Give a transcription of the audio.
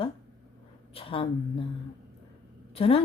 참나. 전화.